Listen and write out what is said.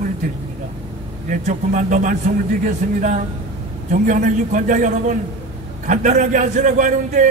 드립니다. 네, 조금만 더 말씀을 드리겠습니다. 존경하는 유권자 여러분, 간단하게 하시라고 하는데.